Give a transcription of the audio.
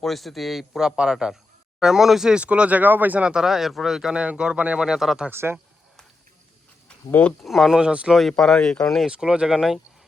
পরিস্থিতি এই পুরা পাড়াটার। এমন হয়েছে স্কুলের জায়গাও পাইছে না তারা, এরপরে ওইখানে ঘর বানিয়ে বানিয়ে তারা থাকছে। বহুত মানুষ আসলো এই পাড়ায়, এই কারণে স্কুলের জায়গা নাই।